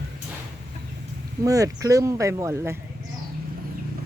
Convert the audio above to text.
มืดคลึ้มไปหมดเลย